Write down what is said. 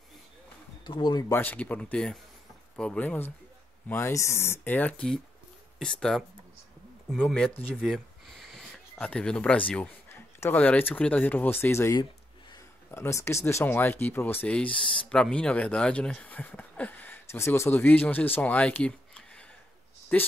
Tô com o volume baixo aqui para não ter problemas, né? Mas é aqui está o meu método de ver a TV no Brasil. Então, galera, é isso que eu queria trazer pra vocês aí. Não esqueça de deixar um like aí pra vocês, pra mim, na verdade, né? Se você gostou do vídeo, não esqueça de deixar um like. Deixe